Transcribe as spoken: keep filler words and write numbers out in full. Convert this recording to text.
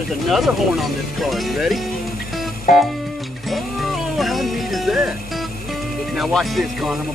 There's another horn on this car. You ready? Oh, how neat is that? Now watch this, Connor. I'm gonna